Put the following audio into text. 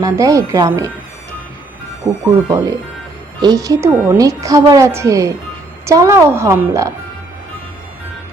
দেয় গ্রামে। কুকুর বলে, এই খেতে অনেক খাবার আছে, চালাও হামলা।